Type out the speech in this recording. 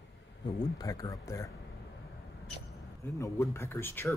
The woodpecker up there. I didn't know woodpeckers chirp.